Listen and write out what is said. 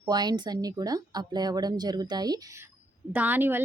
Points అన్నీ కూడా apply అవ్వడం జరుగుతాయి. దానివల్ల.